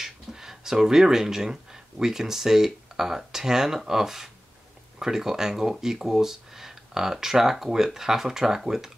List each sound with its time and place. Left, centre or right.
0.0 s speech: centre